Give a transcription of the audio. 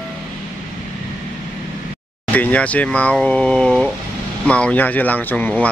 Intinya sih maunya sih langsung muat.